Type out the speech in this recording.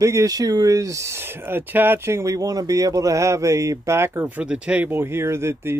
Big issue is attaching. We want to be able to have a backer for the table here that the